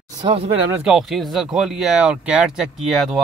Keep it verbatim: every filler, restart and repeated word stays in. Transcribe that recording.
सबसे पहले हमने इसका ऑक्सीजन सेंसर खोल लिया है और कैट चेक किया है तो।